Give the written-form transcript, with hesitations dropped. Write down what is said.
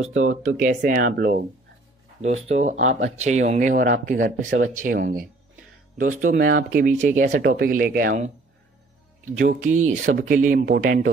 दोस्तों, तो कैसे हैं आप लोग? दोस्तों आप अच्छे ही होंगे और आपके घर पे सब अच्छे ही होंगे। दोस्तों मैं आपके बीच एक ऐसा टॉपिक लेके आया हूँ जो कि सबके लिए इम्पोर्टेंट।